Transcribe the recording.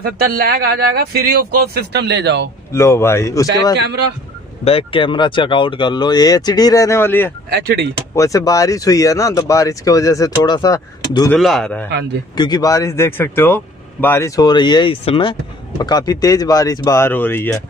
सकता, लैग आ जाएगा, free of cost system ले जाओ। लो भाई, उसके बाद camera, back camera checkout कर लो। ये HD रहने वाली है, HD। वैसे बारिश हुई है ना, तो बारिश की वजह से थोड़ा सा धुंधला आ रहा है। हाँ जी। क्योंकि बारिश देख सकते हो, बारिश हो रही है इस समय और काफी तेज बारिश बाहर हो रही है।